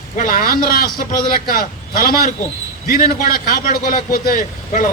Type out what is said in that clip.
వాళ్ళ ఆంధ్ర రాష్ట్ర ప్రజల యొక్క తలమానికం. దీనిని కూడా కాపాడుకోలేకపోతే వాళ్ళ.